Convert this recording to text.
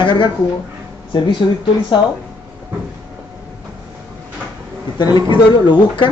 A cargar como servicio virtualizado. Que está en el escritorio, lo buscan.